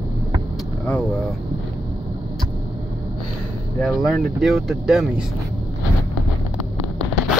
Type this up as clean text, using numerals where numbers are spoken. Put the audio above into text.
Oh well. Gotta learn to deal with the dummies.